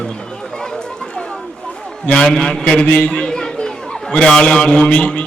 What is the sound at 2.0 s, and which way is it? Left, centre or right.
A man's voice, centre.